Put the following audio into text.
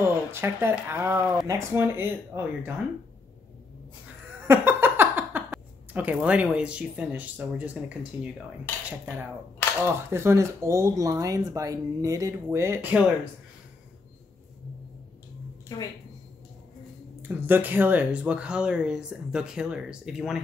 Check that out. Next one is, oh, you're done? Okay, well, anyways, she finished, so we're just gonna continue going. Check that out. Oh, this one is Old Lines by Knitted Wit. Killers. Oh, wait. The Killers. What color is The Killers? If you want to